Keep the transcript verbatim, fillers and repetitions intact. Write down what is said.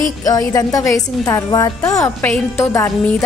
ఇదంతా వేసిన తర్వాత పెయింట్తో దాని మీద.